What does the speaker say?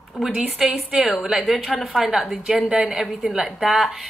Would he stay still? Like, they're trying to find out the gender and everything like that.